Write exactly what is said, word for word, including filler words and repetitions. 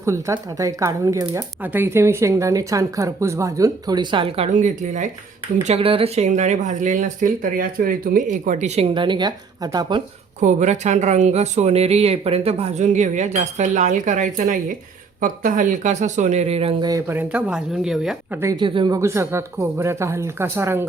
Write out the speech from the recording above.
फुलतात. आता हे काढून घेऊया. आता इथे मी शेंगदाणे छान खरपूस भाजून थोडी साल काढून घेतलेला आहे. तुमच्याकडे जर शेंगदाणे भाजलेले नसतील तर याच वेळी तुम्ही एक वाटी शेंगदाणे घ्या. आता आपण खोबरं छान रंग सोनेरी येईपर्यंत भाजून घेऊया. जास्त लाल करायचं नाहीये, फक्त हलकासा सोनेरी रंग येईपर्यंत भाजून घेऊया. आता इथे तुम्ही बघू शकता, खोबऱ्याचा हलकासा रंग.